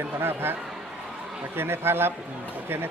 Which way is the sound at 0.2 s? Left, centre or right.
Right.